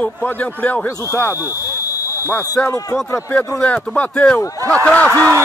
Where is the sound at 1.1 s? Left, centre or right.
Left.